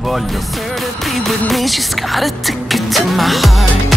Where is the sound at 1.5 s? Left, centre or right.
Centre.